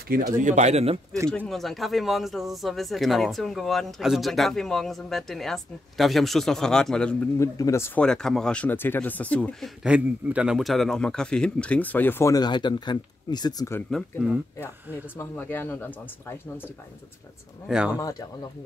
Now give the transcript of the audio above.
Gehen, also ihr beide, ne? Wir trinken unseren Kaffee morgens, das ist so ein bisschen Tradition geworden. Trinken unseren Kaffee morgens im Bett, den ersten. Darf ich am Schluss noch verraten, weil du mir das vor der Kamera schon erzählt hattest, dass du da hinten mit deiner Mutter dann auch mal Kaffee hinten trinkst, weil ihr vorne halt dann nicht sitzen könnt, ne? Genau, ja, nee, das machen wir gerne und ansonsten reichen uns die beiden Sitzplätze. Ne? Ja. Mama hat ja auch noch ein